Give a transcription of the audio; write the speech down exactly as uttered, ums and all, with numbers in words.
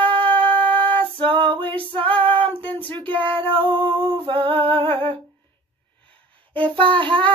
Always something to get over. If I had.